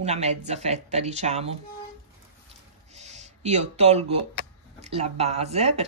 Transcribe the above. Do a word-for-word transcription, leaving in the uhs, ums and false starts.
Una mezza fetta, diciamo. Io tolgo la base.